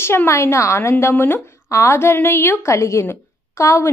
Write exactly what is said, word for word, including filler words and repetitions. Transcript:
విశేషమైన ఆనందమును ఆదరణయు కలిగెను. కావున.